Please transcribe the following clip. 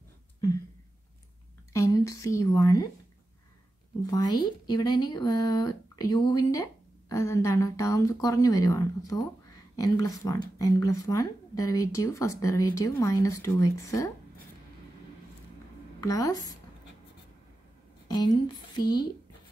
N C one y. ഇവിടെ ഇനി യുവിന്റെ എന്താണ് ടേംസ് കുറഞ്ഞു വരുവാണ്. So n plus one, n plus one derivative, first derivative minus two x plus n C.